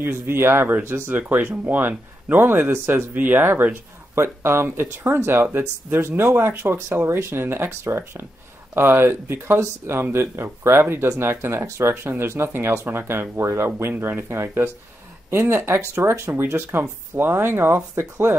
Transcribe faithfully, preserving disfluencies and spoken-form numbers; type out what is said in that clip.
Use V average. This is equation one. Normally this says V average, but um, it turns out that there's no actual acceleration in the x direction. Uh, because um, the you know, gravity doesn't act in the x direction, there's nothing else. We're not gonna worry about wind or anything like this. In the x direction, we just come flying off the cliff.